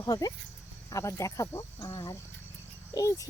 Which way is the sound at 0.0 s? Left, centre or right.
Left.